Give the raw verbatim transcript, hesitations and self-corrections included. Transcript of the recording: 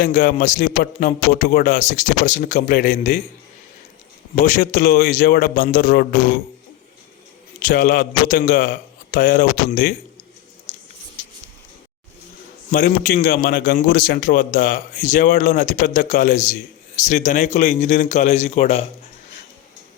విధంగా మచిలీపట్నం పోర్టు కూడా sixty percent complete అయింది. భవిష్యత్తులో విజయవాడ బందర్ రోడ్డు చాలా అద్భుతంగా తయారవుతుంది. మరి ముఖ్యంగా మన గంగూరు సెంటర్ వద్ద విజయవాడలోని అతిపెద్ద college Shri Dhanekula engineering college కూడా.